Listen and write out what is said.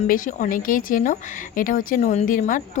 বেশি অনেকেই চেনো, এটা হচ্ছে নন্দীর মাঠ। তো।